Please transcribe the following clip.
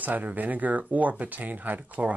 Cider vinegar or betaine hydrochloride.